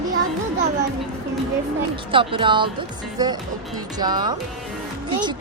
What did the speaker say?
Bir adı da var içinde. Kitapları aldık. Size okuyacağım. Küçük.